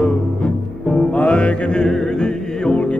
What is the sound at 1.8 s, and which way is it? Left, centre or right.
Music, centre.